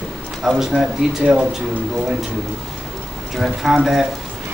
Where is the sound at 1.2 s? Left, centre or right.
Right.